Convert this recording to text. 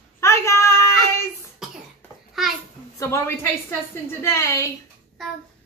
Hi guys! Hi. So what are we taste testing today?